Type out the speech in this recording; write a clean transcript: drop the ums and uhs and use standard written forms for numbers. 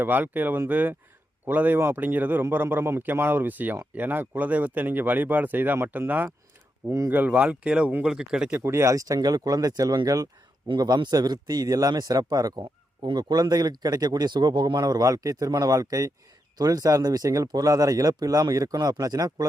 வாழ்க்கையில் வந்து குலதெய்வம் அப்படிங்கிறது ரொம்ப ரொம்ப ரொம்ப முக்கியமான ஒரு விஷயம். ஏன்னா குலதெய்வத்தை நீங்கள் வழிபாடு செய்தால் மட்டும்தான் உங்கள் வாழ்க்கையில் உங்களுக்கு கிடைக்கக்கூடிய அதிர்ஷ்டங்கள், குழந்தை செல்வங்கள், உங்கள் வம்ச விருத்தி இது எல்லாமே சிறப்பாக இருக்கும். உங்கள் குழந்தைகளுக்கு கிடைக்கக்கூடிய சுகபோகமான ஒரு வாழ்க்கை, திருமண வாழ்க்கை, தொழில் சார்ந்த விஷயங்கள், பொருளாதார இழப்பு இல்லாமல் இருக்கணும் அப்படின்னாச்சுன்னா.